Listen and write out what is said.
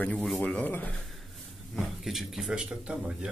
A nyúlóllal. Na, kicsit kifestettem, nagyjából.